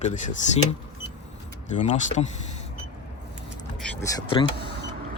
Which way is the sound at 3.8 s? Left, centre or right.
Centre.